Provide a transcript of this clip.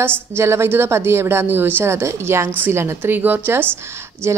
ജലവൈദ്യുത പദ്ധതി എവിടെയാണെന്ന് ചോദിച്ചാൽ അത് യാങ്സിയിലാണ്. Three Gorges.